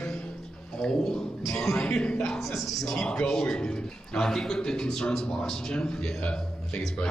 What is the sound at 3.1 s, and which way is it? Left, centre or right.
A man's voice, centre.